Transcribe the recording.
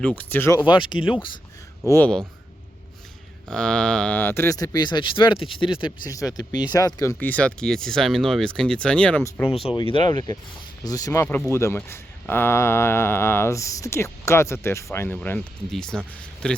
Люкс, важкий люкс, Ловол. 354, 454, 50, он 50 є ті самі нові з кондиціонером, з примусовою гідравлікою, з усіма приблудами. З таких К це теж файний бренд, дійсно.